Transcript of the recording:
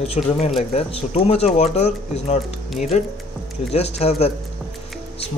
It should remain like that. So too much of water is not needed. You just have that small.